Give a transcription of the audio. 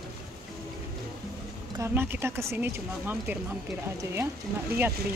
Karena kita kesini cuma mampir-mampir aja ya, cuma lihat-lihat.